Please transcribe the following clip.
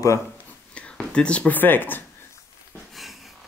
Dit is perfect.